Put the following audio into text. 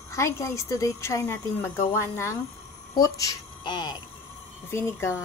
Hi guys! Today try natin magawa ng poached egg vinegar.